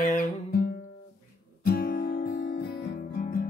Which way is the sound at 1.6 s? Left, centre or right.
Left.